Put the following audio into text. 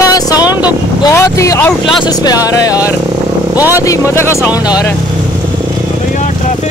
Sound तो बहुत ही out class इस पे आ रहा है यार, बहुत ही मज़े का साउंड आ रहा है। यार ट्रैफिक।